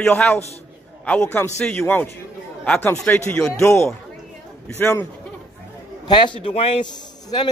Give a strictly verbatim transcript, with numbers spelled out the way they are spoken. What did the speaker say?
Your house, I will come see you, won't you? I come straight to your door. You feel me? Pastor Dwayne Simmons.